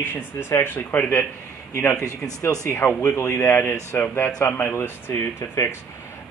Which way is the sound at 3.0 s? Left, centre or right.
Left.